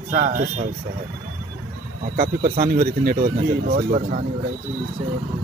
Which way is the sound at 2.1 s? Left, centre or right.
Right.